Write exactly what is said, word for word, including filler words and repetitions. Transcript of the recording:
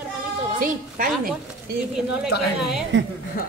Sí, Jaime. Ah, pues, y si no le queda a él.